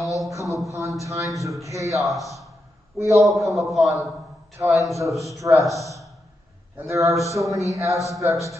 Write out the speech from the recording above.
All come upon times of chaos. We all come upon times of stress. And there are so many aspects.